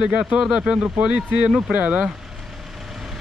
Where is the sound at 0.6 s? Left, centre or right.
Right.